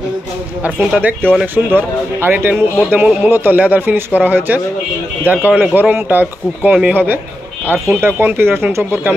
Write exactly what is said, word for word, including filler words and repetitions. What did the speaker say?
আর ফোনটা দেখতে অনেক সুন্দর। আর এটার মধ্যে মূলত লেদার ফিনিশ করা হয়েছে, যার কারণে গরমটা খুব কমই হবে। আর ফোনটার কনফিগারেশন সম্পর্কে।